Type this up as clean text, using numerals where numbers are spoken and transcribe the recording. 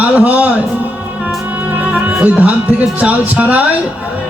হয়, ওই ধান থেকে চাল ছাড়ায়।